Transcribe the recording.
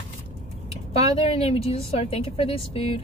Father, in the name of Jesus, Lord, thank you for this food.